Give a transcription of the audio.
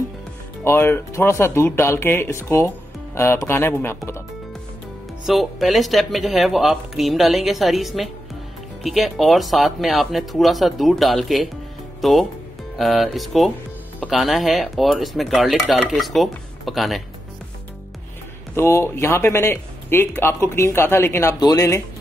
और थोड़ा सा दूध डाल के इसको पकाना है, वो मैं आपको बताता हूँ। सो पहले स्टेप में जो है वो आप क्रीम डालेंगे सारी इसमें, ठीक है, और साथ में आपने थोड़ा सा दूध डाल के तो इसको पकाना है और इसमें गार्लिक डाल के इसको पकाना है। तो यहाँ पे मैंने एक आपको क्रीम कहा था, लेकिन आप दो ले लें।